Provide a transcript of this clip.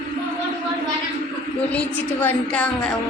குளிச்சுட்டு வந்துட்டாங்க அவங்க.